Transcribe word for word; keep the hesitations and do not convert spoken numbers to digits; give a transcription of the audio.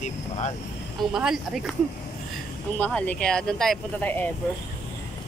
Mahal. Ang mahal, aray ko. Ang mahal eh. Kaya doon tayo, punta tayo ever.